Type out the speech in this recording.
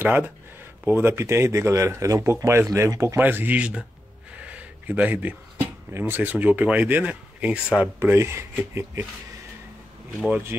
Estrada. O povo da Piten RD, galera. Ela é um pouco mais leve, um pouco mais rígida que da RD. Eu não sei se um dia eu vou pegar uma RD, né? Quem sabe por aí. Em modo de